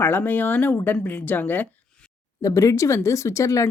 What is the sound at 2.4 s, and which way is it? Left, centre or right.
Speech, left.